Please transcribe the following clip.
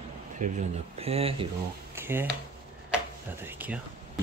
텔레비전 옆에 이렇게 놔드릴게요.